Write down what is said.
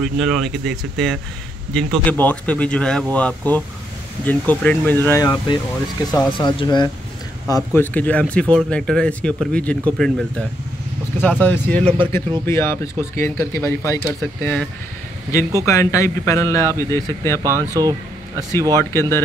Original होने के देख सकते हैं। जिनको के बॉक्स पे भी जो है वो आपको जिनको प्रिंट मिल रहा है यहाँ पे, और इसके साथ साथ जो है आपको इसके जो MC4 connector है इसके ऊपर भी जिनको प्रिंट मिलता है। उसके साथ साथ सीरियल नंबर के थ्रू भी आप इसको स्कैन करके वेरीफाई कर सकते हैं। जिनको का एन टाइप जो पैनल है आप ये देख सकते हैं 580 वाट के अंदर।